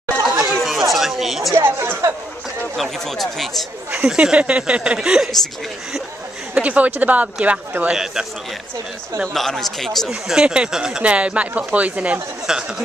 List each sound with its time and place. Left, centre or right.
0.2 s chatter: centre
1.5 s a sound: right
2.8 s speech: centre
3.9 s speech: centre
6.5 s speech: right
9.3 s speech: centre